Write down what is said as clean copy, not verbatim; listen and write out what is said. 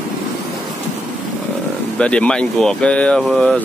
Về điểm mạnh của cái